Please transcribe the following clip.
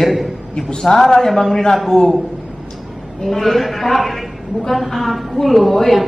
Ibu Sarah yang bangunin aku. Pak, bukan aku loh yang